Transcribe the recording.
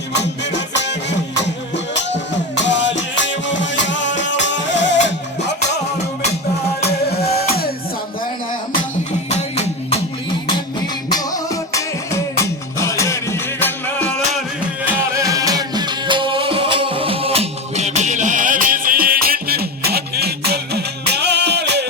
மந்திர சேகரியே தாயே உமையானவளே அத்தாலும் தாயே. சந்தன மல்லிகை புலி கட்டி போட்டே. தாயணி கண்ணாளி. வேப்பில வீசிக்கிட்டு பாட்டு சொல்லுவாளே.